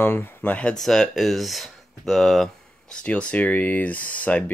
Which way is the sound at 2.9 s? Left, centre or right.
Centre.